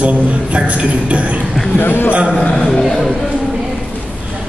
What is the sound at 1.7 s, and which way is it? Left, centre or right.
Speech, left.